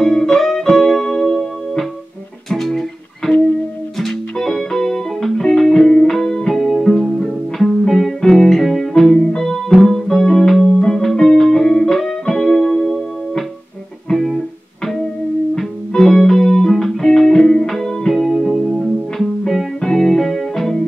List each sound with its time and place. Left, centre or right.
0.0 s music: centre
14.0 s music: centre
15.5 s music: centre
19.4 s music: centre